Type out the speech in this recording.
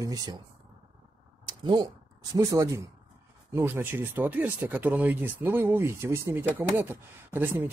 Сел. Ну, смысл один. Нужно через то отверстие, которое оно единственное. Но вы его увидите. Вы снимете аккумулятор. Когда снимете